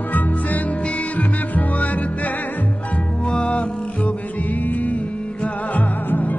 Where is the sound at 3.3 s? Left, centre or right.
Left.